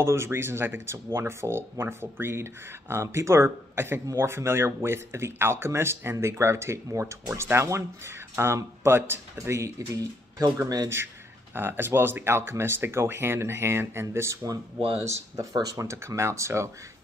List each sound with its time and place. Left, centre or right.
0.0 s speech: right
11.5 s speech: right
15.5 s speech: right